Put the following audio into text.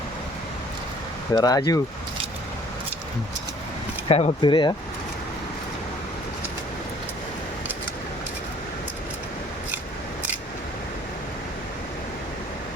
राजू काय बघतो रे हा?